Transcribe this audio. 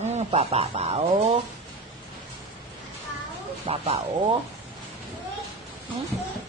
Papa, pao. Papa, oh.